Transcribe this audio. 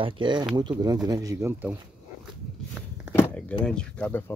Aqui é muito grande, né? Gigantão. É grande, cabe a